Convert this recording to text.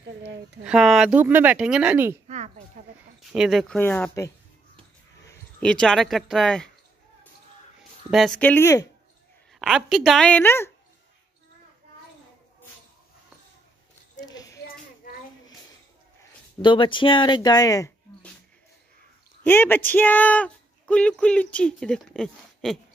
हाँ धूप में बैठेंगे नानी। हाँ बैठा बैठा। ये देखो यहाँ पे ये चारा कट रहा है भैंस के लिए। आपकी गाय है ना? दो बच्चियां और एक गाय है। ये बच्चिया कुल्लू कुल्लू जी, ये देखो।